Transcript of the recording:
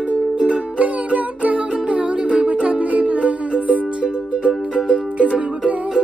Ain't no doubt about it, we were doubly blessed. 'Cause we were